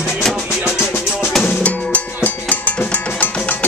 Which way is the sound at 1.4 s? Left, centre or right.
Left.